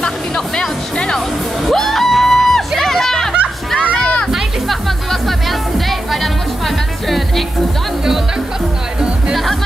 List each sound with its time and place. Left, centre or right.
0.6 s music: centre
1.6 s music: centre
3.8 s a sound: left
4.3 s music: centre
9.3 s music: centre